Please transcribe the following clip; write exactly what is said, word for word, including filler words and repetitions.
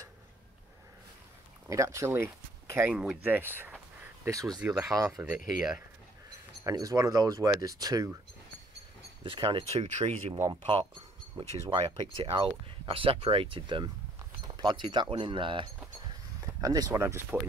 It actually came with this. This was the other half of it here. And it was one of those where there's two, there's kind of two trees in one pot, which is why I picked it out. I separated them, planted that one in there, and this one I've just put in.